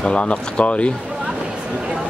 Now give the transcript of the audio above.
طلعنا قطاري.